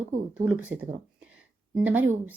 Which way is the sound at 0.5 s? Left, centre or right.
Centre.